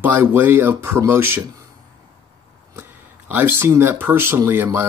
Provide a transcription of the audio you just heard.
by way of promotion. I've seen that personally in my